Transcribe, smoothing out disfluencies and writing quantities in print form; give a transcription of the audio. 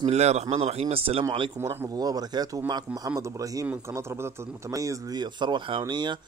بسم الله الرحمن الرحيم. السلام عليكم ورحمة الله وبركاته. معكم محمد إبراهيم من قناة رابطة المتميز للثروة الحيوانية.